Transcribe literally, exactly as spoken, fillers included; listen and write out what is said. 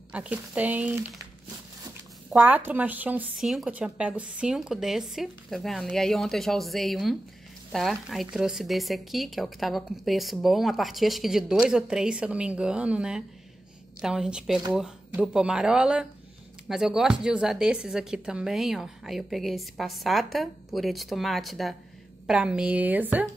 Aqui tem quatro, mas tinham cinco, eu tinha pego cinco desse, tá vendo? E aí ontem eu já usei um, tá? Aí trouxe desse aqui, que é o que tava com preço bom, a partir acho que de dois ou três, se eu não me engano, né? Então a gente pegou do Pomarola, mas eu gosto de usar desses aqui também, ó. Aí eu peguei esse passata, purê de tomate da Pramesa.